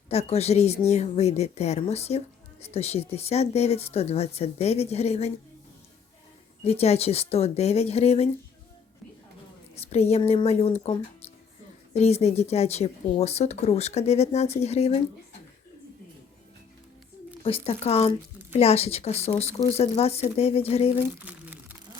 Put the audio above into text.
Також різні види термосів 169, 129 гривень. Дитячі 109 гривень з приємним малюнком. Різний дитячий посуд, кружка 19 гривень. Ось така пляшечка з соскою за 29 гривень.